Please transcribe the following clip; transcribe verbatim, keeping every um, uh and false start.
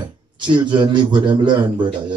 Children live with them learn, brother. You